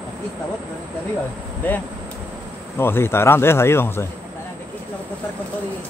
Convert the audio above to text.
Aquí está otra, aquí arriba, ve. No, sí, está grande esa ahí, don José. Está grande, aquí la voy a cortar con todo y...